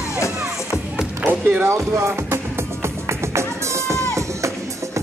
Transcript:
Окей, раунд 2.